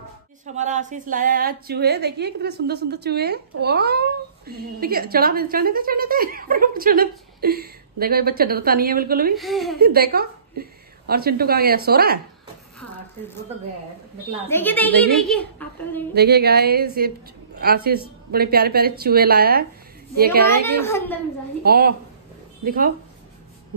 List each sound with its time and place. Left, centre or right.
0.5 s a woman's voice: centre
9.4 s a woman's voice: centre
9.8 s a woman's voice: right
14.5 s a woman's voice: centre
16.2 s a woman's voice: right
20.6 s a woman's voice: centre
21.6 s a woman's voice: right